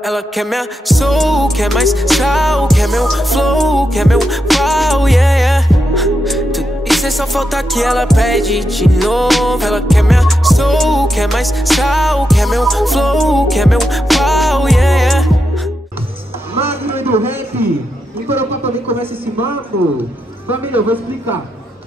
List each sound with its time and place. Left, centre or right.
0.0 s music: centre
16.5 s a sound: centre
18.6 s speech: right
20.4 s a man's voice: centre